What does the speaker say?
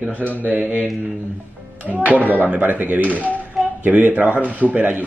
Que no sé dónde, en Córdoba me parece que vive. Que vive, trabaja en un súper allí.